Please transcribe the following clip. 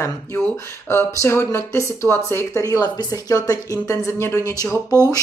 Jo? Přehodnoťte situaci, který lev by se chtěl teď intenzivně do něčeho pouštět.